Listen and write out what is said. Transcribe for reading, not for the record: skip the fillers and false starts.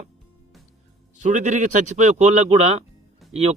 సుడి తిరిగి చచ్చిపోయే కోళ్ళకు కూడా ఈ